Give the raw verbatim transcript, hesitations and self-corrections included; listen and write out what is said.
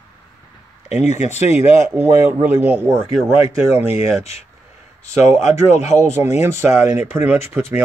And you can see that well, it really won't work. You're right there on the edge. So I drilled holes on the inside, and it pretty much puts me